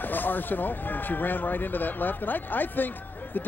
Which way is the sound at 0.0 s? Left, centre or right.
Left.